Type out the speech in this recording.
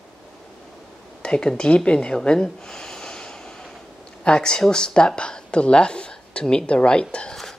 Take a deep inhale in. Exhale, step the left to meet the right.